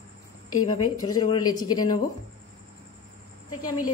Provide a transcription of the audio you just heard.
এইভাবে ছোটো ছোটো করে লেচি কেটে নেবো। থেকে আমি।